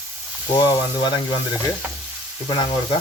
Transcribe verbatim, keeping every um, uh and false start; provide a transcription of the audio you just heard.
கோவா வந்து வதங்கி வந்திருக்கு. இப்போ நாங்கள் ஒருக்கா.